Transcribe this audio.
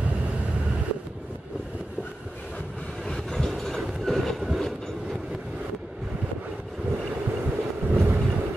(no speech)